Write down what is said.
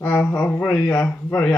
I'm very, very